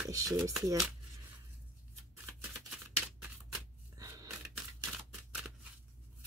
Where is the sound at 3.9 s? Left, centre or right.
Centre.